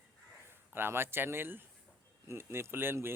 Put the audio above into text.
আর আমার channel Napoleon.